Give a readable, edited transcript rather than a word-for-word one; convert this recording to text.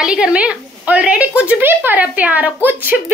घर में ऑलरेडी कुछ भी पर्व त्योहार हो, कुछ।